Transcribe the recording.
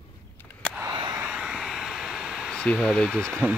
See how they just come